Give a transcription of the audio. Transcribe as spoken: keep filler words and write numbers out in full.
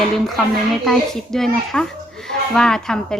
อย่าลืมคอมเมนต์ในใต้คลิปด้วยนะคะ ว่าทำไป